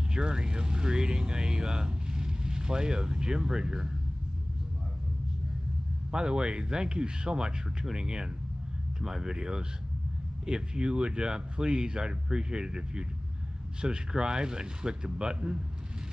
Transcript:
Journey of creating a play of Jim Bridger. By the way, thank you so much for tuning in to my videos. If you would please, I'd appreciate it if you'd subscribe and click the button.